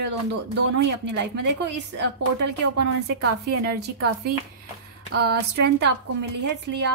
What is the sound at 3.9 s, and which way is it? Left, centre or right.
Speech, right.